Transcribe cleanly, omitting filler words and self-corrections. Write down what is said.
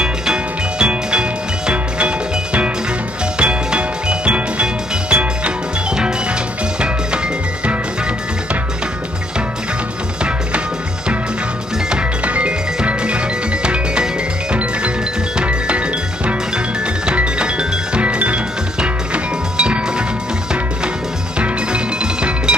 (no speech)